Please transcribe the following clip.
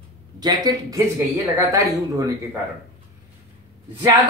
Jacket घिस गई है लगातार यूज होने के कारण। ज्यादा।